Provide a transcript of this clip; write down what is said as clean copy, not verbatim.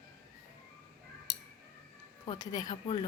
পথে দেখা পড়ল।